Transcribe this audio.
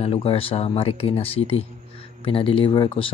Lugar sa Marikina City. Pinadeliver ko sa